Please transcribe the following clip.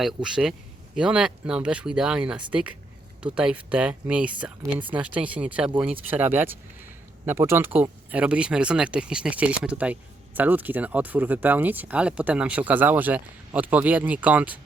Uszy i one nam weszły idealnie na styk tutaj w te miejsca, więc na szczęście nie trzeba było nic przerabiać. Na początku robiliśmy rysunek techniczny, chcieliśmy tutaj calutki ten otwór wypełnić, ale potem nam się okazało, że odpowiedni kąt.